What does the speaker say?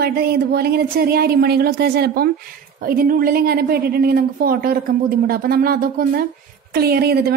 ഇതുപോലെ ഇങ്ങനെ ചെറിയ അരിമണികളൊക്കെ ചിലപ്പം ഇതിന്റെ ഉള്ളിൽ ഇങ്ങനെ പെട്ടിട്ടുണ്ടെങ്കിൽ നമുക്ക് ഫോട്ടോ എടുക്കാൻ ബുദ്ധിമുട്ടാണ്. അപ്പം നമ്മൾ അതൊക്കെ ഒന്ന് ക്ലിയർ ചെയ്തിട്ട്.